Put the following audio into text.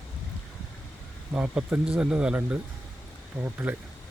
45 cent സ്ഥലമുണ്ട് total.